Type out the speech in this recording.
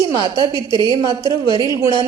माता पित्रे मात्र वरील गुणांना.